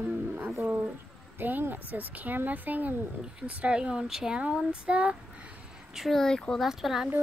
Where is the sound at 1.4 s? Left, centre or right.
Right.